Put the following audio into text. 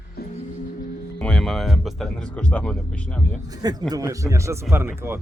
Ми без тренерського штабу не почнемо, ні? Думаю, що ні, ще суперник. От.